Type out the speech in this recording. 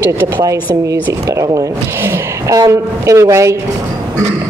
To play some music, but I won't. Anyway,